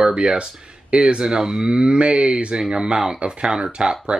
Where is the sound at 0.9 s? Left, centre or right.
Right.